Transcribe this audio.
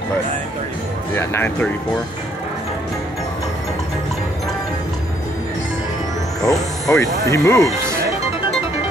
But 9:34. Yeah, 9:34. Oh, he moves.